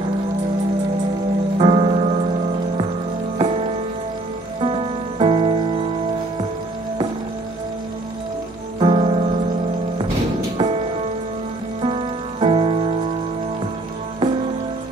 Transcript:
(no speech)